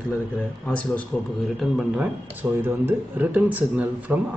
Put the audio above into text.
இருக்கிற ஆசிலோஸ்கோப்புக்கு ரிட்டர்ன் பண்ணுறேன். ஸோ இது வந்து return signal from